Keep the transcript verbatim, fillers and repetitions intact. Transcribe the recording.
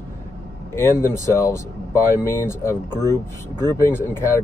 and themselves by means of groups, groupings and categories.